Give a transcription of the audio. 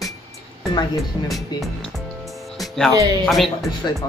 The Maggie MVP. Yeah, I mean, It's so fun.